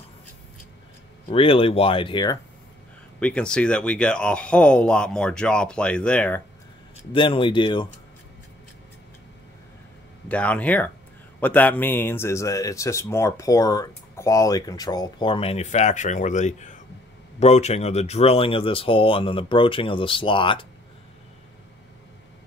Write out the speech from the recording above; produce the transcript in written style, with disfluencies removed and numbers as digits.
Really wide here. We can see that we get a whole lot more jaw play there than we do down here. What that means is that it's just more poor quality control, poor manufacturing, where the broaching or the drilling of this hole and then the broaching of the slot.